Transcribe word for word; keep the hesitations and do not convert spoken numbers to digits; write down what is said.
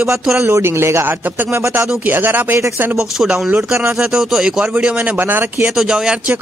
बाद थोड़ा लोडिंग लेगा। और तब तक मैं बता दूं कि अगर आप eight x sandbox को डाउनलोड करना चाहते हो तो एक और वीडियो मैंने बना रखी है, तो जाओ यार चेक।